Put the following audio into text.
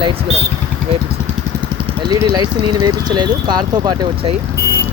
Lights కూడా వేయించు. LED lights నేను వేయించలేదు, కార్తో పాటే వచ్చాయి.